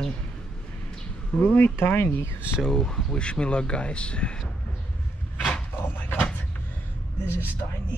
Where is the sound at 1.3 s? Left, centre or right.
Left.